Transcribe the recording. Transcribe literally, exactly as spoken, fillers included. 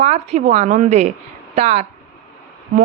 পার্থিব আনন্দে তার।